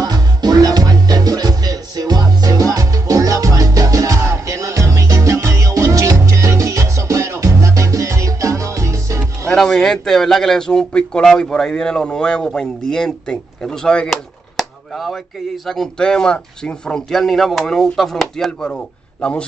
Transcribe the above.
Por la parte del frente se va, se va. Por la parte atrás. Tiene una amiguita medio bochinchera y eso, pero la titerita no dice. Mira, mi gente, de verdad que le es un pisco labi y por ahí viene lo nuevo, pendiente. Que tú sabes que cada vez que Jay saca un tema, sin frontear ni nada, porque a mí no me gusta frontear, pero la música.